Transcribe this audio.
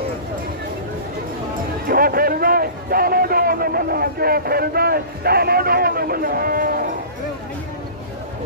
क्यों फिरदा डामाडोल मना, क्यों फिरदा डामाडोल मना।